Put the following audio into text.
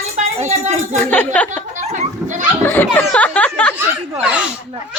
શેટી દોડે ને એટલે.